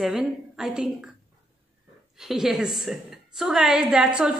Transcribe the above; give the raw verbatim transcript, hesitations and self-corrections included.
I think. Yes. So guys, that's all.